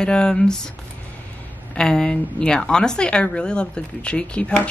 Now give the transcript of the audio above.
Items. And yeah, honestly, I really love the Gucci key pouch.